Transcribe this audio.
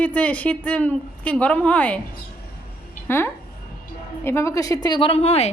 শীত কি গরম হয়? হ্যাঁ, এভাবে কি শীত থেকে গরম হয়?